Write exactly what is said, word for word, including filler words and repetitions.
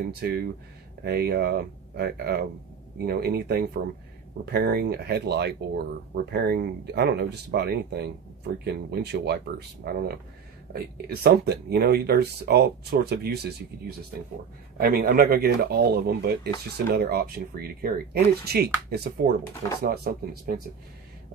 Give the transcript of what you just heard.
Into a, uh, a, a, you know, anything from repairing a headlight or repairing, I don't know, just about anything. Freaking windshield wipers. I don't know. Something, you know, there's all sorts of uses you could use this thing for. I mean, I'm not gonna get into all of them, but it's just another option for you to carry. And it's cheap. It's affordable. It's not something expensive.